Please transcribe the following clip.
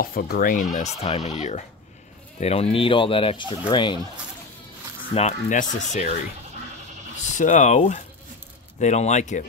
Off of grain this time of year. They don't need all that extra grain. It's not necessary. So they don't like it.